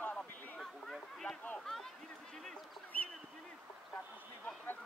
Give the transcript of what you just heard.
Να ακούς λίγο.